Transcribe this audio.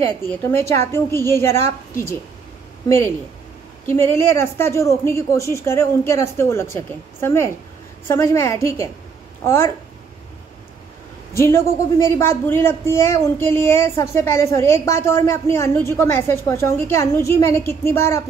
रहती है। तो मैं चाहती हूँ कि ये ज़रा आप कीजिए मेरे लिए, कि मेरे लिए रास्ता जो रोकने की कोशिश करे उनके रास्ते वो लग सके। समझ में आया? ठीक है। और जिन लोगों को भी मेरी बात बुरी लगती है उनके लिए सबसे पहले सॉरी। एक बात और मैं अपनी अन्नू जी को मैसेज पहुंचाऊंगी कि अन्नू जी, मैंने कितनी बार अपने